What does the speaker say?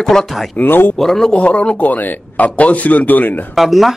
Kula tahay? Naw, war annagu horanu goonee, aqoonsi baan doonaynaa. Adna.